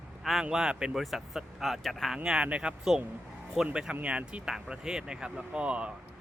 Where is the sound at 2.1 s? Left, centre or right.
Centre.